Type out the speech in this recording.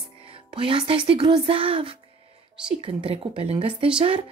Păi asta este grozav! Și când trecu pe lângă stejar,